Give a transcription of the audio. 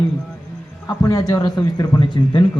आपण याच्यावर सविस्तरपणे चिंतन करू.